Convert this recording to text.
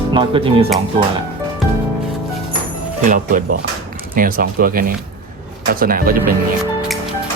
น็อตก็จะมี 2 ตัวแหละ ที่เราเปิดเบาะเนี่ยสองตัวแค่นี้ ลักษณะก็จะเป็นอย่างนี้